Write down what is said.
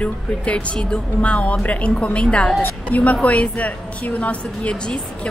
Por ter tido uma obra encomendada. E uma coisa que o nosso guia disse, que eu